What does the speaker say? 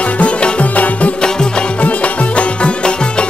(no speech)